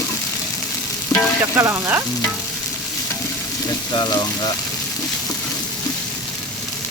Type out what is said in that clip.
చెక్క లవంగా. చెక్క లవంగా.